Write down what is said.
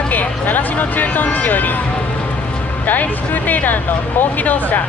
県習志野駐屯地より第一空挺団の高機動車。